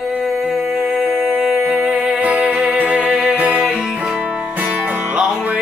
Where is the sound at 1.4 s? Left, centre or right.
Centre.